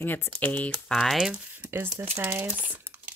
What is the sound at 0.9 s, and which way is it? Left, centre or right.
Speech, centre.